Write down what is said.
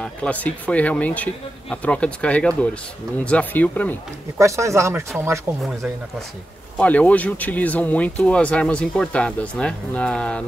Classic foi realmente a troca dos carregadores, um desafio para mim. E quais são as armas que são mais comuns aí na Classic? Olha, hoje utilizam muito as armas importadas, né? Na